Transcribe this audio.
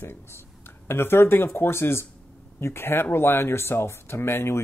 Things. And the third thing, of course, is you can't rely on yourself to manually